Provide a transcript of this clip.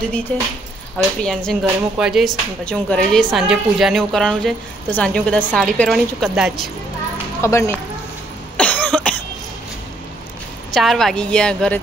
દીધી છે. હવે પ્રિયાંશીને ઘરે મૂકવા જઈશ, પછી હું ઘરે જઈશ. સાંજે પૂજાને એવું કરવાનું છે, તો સાંજે હું કદાચ સાડી પહેરવાની છું, કદાચ, ખબર નહીં. 4 વાગી ગયા ઘરે.